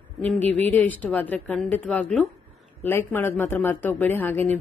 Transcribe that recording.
ನಿಮ್ಗೆ ಈ ವಿಡಿಯೋ ಇಷ್ಟವಾದರೆ ಖಂಡಿತವಾಗ್ಲೂ ಲೈಕ್ ಮಾಡೋದು ಮಾತ್ರ ಮರ್ತೋಗ್ಬೇಡಿ. ಹಾಗೆ ನಿಮ್ಮ